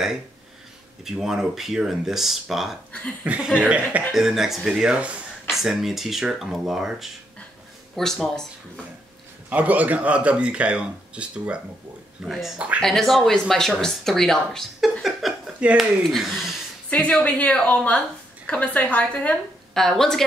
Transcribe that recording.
If you want to appear in this spot here in the next video, send me a t-shirt. I'm a large. We're smalls. Yeah. I've got an RWK on just to wrap my boy. Nice. Yeah. And as always, my shirt was $3. Yay! Susie will be here all month. Come and say hi to him. Once again,